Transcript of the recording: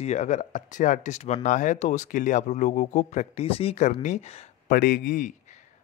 अगर अच्छे आर्टिस्ट बनना है तो उसके लिए आप लोगों को प्रैक्टिस ही करनी पड़ेगी।